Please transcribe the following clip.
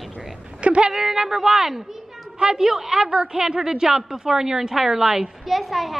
Competitor number one, have you ever cantered a jump before in your entire life? Yes, I have.